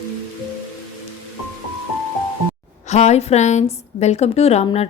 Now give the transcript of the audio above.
Hi friends, welcome to Ramnad.